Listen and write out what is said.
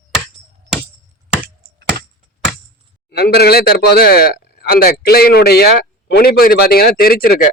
நண்பர்களே, தற்போது அந்த கிளையினுடைய முனிப்பகுதி பார்த்தீங்கன்னா தெரிச்சிருக்கு.